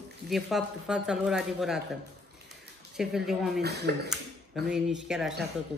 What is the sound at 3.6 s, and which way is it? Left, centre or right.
Speech, right.